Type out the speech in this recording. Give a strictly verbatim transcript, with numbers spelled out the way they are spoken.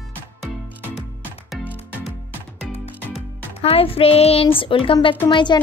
Hi friends, welcome back to my channel.